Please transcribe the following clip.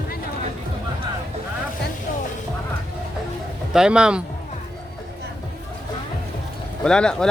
Tayo, ma'am. Wala na, wala.